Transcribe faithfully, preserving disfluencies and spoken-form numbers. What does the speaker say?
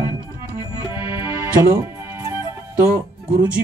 चलो तो गुरुजी।